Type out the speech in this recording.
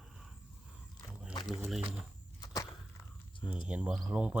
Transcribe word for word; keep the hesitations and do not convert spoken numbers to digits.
เอาไปรู้เลย นี่เห็นบ่ลงพอ